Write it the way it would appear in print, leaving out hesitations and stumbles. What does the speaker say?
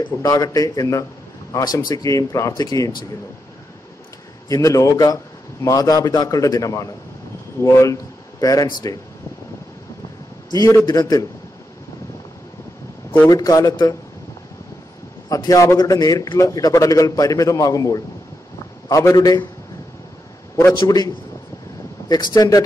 ഉണ്ടാകട്ടെ എന്ന് ആശംസിക്കുകയും പ്രാർത്ഥിക്കുകയും ചെയ്യുന്നു. ഇന്ന് ലോക മാതാപിതാക്കളുടെ ദിനമാണ്, world parents day. ഈ ഒരു ദിനത്തിൽ കോവിഡ് കാലത്ത് അധ്യാപകരുടെ നേരിട്ടുള്ള ഇടപെടലുകൾ പരിമിതമാകുമ്പോൾ അവരുടെ കുറച്ചുകൂടി എക്സ്റ്റെൻഡഡ്.